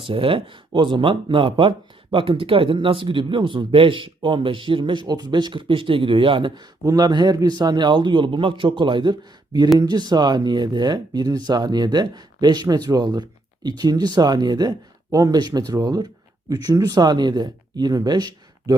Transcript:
O zaman ne yapar? Bakın dikkat edin, nasıl gidiyor biliyor musunuz? 5, 15, 25, 35, 45 diye gidiyor. Yani bunların her bir saniye aldığı yolu bulmak çok kolaydır. Birinci saniyede 5 metre alır. İkinci saniyede 15 metre alır. Üçüncü saniyede 25.